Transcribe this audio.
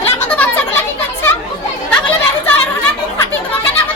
তাহলে আমাদের বাচ্চাগুলো কি করছে? তাহলে বেরিয়ে যাও, এর মুখ ফাটিয়ে দেবো কেন?